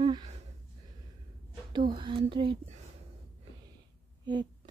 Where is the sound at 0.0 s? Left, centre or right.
Right.